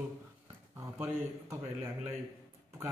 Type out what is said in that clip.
परे तपाईँहरूले हामीलाई।